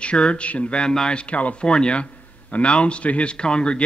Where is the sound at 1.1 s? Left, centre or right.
Left.